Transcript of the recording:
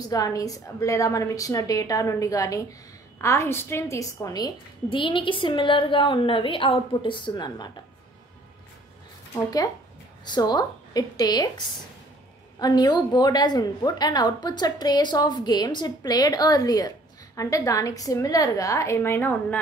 కానీ లేదా మనం ఇచ్చిన డేటా నుండి కానీ ఆ హిస్టరీని తీసుకొని దీనికి సిమిలర్గా ఉన్నవి అవుట్పుట్ ఇస్తుంది అనమాట. Okay, so it takes a new board as input and outputs a trace of games it played earlier. అంటే దానికి సిమిలర్గా ఏమైనా.